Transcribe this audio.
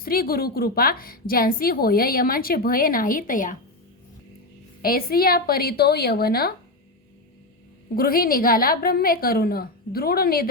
श्री गुरुकृपा ज्यांसी होय, यमांचे भय नाही तया. ऐसिया परी तो यवन गृही निघाला ब्रह्मे करून. दृढ.